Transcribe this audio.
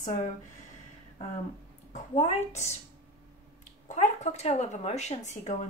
So quite a cocktail of emotions here going